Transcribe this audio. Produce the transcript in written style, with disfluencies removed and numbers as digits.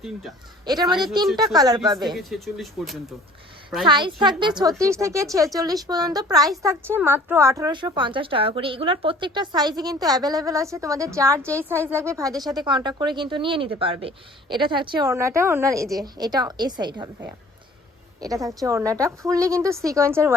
তিনটা। এটার মধ্যে তিনটা কালার পাবে। 46 পর্যন্ত। সাইজ থাকবে 36 থেকে 46 পর্যন্ত। প্রাইস থাকছে মাত্র 1850 টাকা করে। এগুলোর প্রত্যেকটা সাইজই কিন্তু অ্যাভেলেবেল আছে। তোমাদের যার যেই সাইজ লাগবে ভাইদের সাথে কন্ট্যাক্ট করে কিন্তু নিয়ে নিতে পারবে। এটা থাকছে ওড়নাটা, ওড়নার এই যে এটা এ সাইড হবে ভাইয়া। এটা থাকছে ওড়নাটা, ফুললি কিন্তু সিকোয়েন্সের।